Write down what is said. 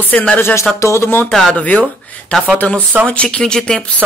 O cenário já está todo montado, viu? Tá faltando só um tiquinho de tempo só.